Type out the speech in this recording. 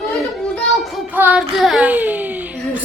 Böyle buradan kopardı.